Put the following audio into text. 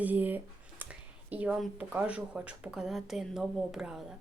І вам покажу, хочу показати нового бравлера.